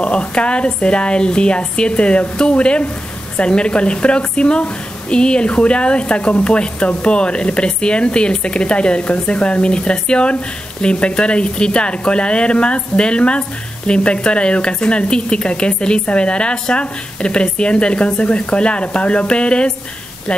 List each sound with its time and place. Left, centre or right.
0.0 s speech: left